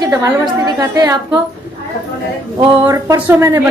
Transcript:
धमाल मस्ती दिखाते हैं आपको। और परसों मैंने।